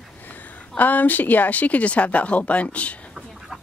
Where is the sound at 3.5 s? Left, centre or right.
Centre.